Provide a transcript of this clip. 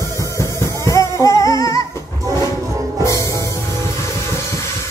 องค์พี่